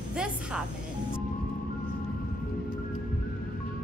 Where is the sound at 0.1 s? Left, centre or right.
Centre.